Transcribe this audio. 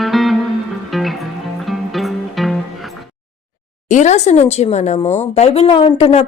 ఈ రోజు నుంచి మనము బైబిల్లో ఉంటున్న